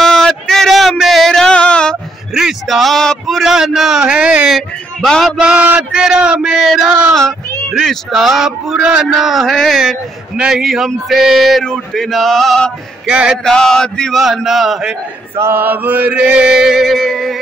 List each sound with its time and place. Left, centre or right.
0.0 s a sound: centre
2.3 s a sound: centre
4.1 s chant: centre
4.5 s a sound: centre
5.4 s chant: centre
7.7 s a man's voice: centre
13.0 s chant: centre
13.4 s chant: centre
14.2 s a man's voice: centre
15.5 s chant: right; by 17.4 s centre